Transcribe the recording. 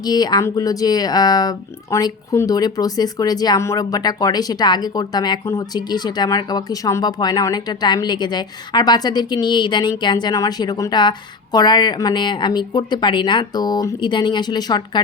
গিয়ে আমগুলো যে অনেকক্ষণ ধরে প্রসেস করে যে আম মোরব্বাটা করে সেটা আগে করতাম, এখন হচ্ছে গিয়ে সেটা আমার পক্ষে সম্ভব হয় না, অনেকটা টাইম লেগে যায়। আর বাচ্চাদেরকে নিয়ে ইদানিং কেন যেন আমার সেরকমটা করার মানে আমি করতে পারি না। তো ইদানিং আসলে শর্টকাট।